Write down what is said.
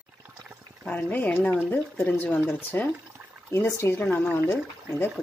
பாருங்கள், எண்ணெய் வந்து பிரிஞ்சு வந்துருச்சு. இந்த ஸ்டேஜில் நாம் வந்து இந்த